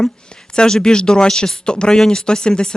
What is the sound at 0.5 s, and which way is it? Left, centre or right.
Speech, left.